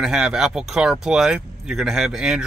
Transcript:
Going to have Apple CarPlay. You're going to have Android.